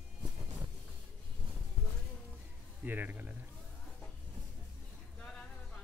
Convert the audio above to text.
ये red colour है।